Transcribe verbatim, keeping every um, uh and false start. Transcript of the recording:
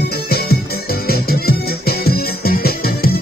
(no speech)